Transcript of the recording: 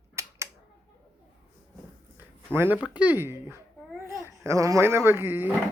ময়না পাখি, আমার ময়না পাখি।